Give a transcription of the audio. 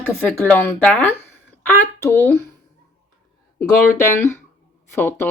Tak wygląda, a tu Golden Photo.